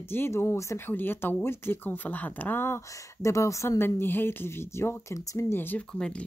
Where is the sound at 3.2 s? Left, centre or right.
Left.